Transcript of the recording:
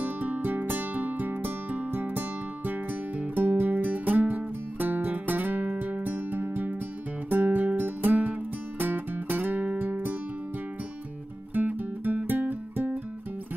(no speech)